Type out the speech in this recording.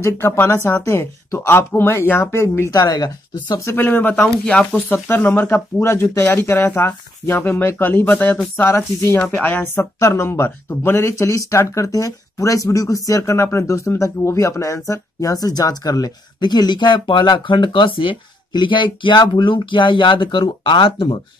का पाना चाहते हैं तो आपको मैं यहाँ पे मिलता रहेगा। तो सबसे पहले मैं बताऊं कि आपको 70 नंबर का पूरा जो तैयारी कराया था यहाँ पे मैं कल ही बताया, तो सारा चीजें यहाँ पे आया है 70 नंबर। तो बने रहिए, चलिए स्टार्ट करते हैं। पूरा इस वीडियो को शेयर करना अपने दोस्तों में ताकि वो भी अपना आंसर यहाँ से जांच कर ले। देखिए लिखा है पहला खंड क से लिखा है क्या भूलूं क्या याद करूं आत्म।